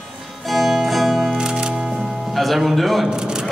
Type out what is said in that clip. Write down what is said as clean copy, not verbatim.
How's everyone doing?